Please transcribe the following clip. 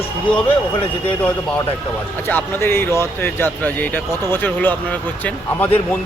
শুরু হবে, ওখানে যেতে যেতে হয়তো 12টা 1টা বাজবে। আচ্ছা, আপনাদের এই রথের যাত্রা যে এটা কত বছর হলো আপনারা করছেন? আমাদের মন্দির।